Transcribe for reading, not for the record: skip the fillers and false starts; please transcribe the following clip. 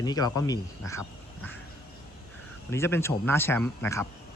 นี้เราก็มีนะครับ ตัวนี้จะเป็นโฉมหน้าแชมป์นะครับ